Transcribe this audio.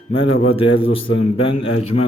Merhaba değerli dostlarım, ben Ercüment.